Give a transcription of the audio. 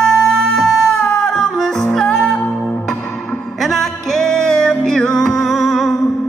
Bottomless love, and I give you.